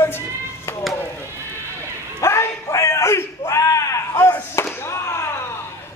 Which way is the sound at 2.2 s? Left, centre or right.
Left.